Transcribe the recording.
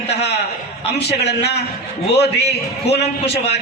ಅಂಶಗಳನ್ನ ಓದಿ ಕೂಲಂಕುಷವಾಗಿ.